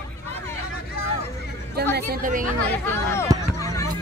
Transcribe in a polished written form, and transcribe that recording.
Yo me siento bien inútil.